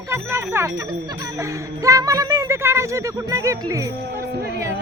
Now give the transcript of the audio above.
कसं नसतात का? मला मेहंदी काढायची होती, कुठनं घेतली?